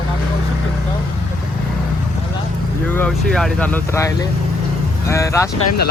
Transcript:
युगावशी गाडी चालवत राहिले. रास टाइम झाला.